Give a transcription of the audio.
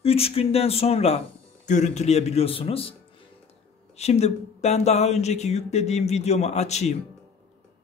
3 günden sonra görüntüleyebiliyorsunuz. Şimdi ben daha önceki yüklediğim videomu açayım.